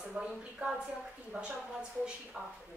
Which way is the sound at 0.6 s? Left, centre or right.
Centre.